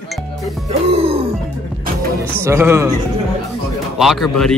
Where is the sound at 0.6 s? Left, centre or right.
Centre.